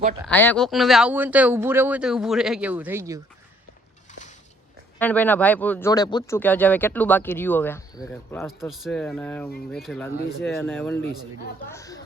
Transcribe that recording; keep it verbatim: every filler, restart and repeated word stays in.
But અહીંયા કોકને હવે આવવું હોય ને તો ઊભું રહેવું હોય તો ઊભું રહે કે એવું થઈ ગયું. નારાયણભાઈના ભાઈ પૂ- જોડે પૂછ્યું કે હજી હવે કેટલું બાકી રહ્યું હવે? હવે કંઈક પ્લાસ્ટર છે અને હેઠે લાંદી છે અને વંડી છે.